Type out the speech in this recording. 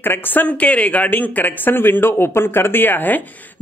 Correction के regarding correction window open कर दिया है।